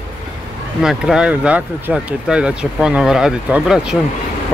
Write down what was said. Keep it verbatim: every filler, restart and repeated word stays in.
Na kraju zaključak je taj da će ponovo raditi obračun.